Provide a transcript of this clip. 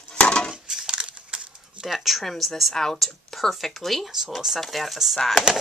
That trims this out perfectly, so we'll set that aside.